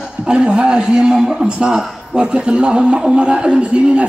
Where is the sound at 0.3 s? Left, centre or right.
Centre.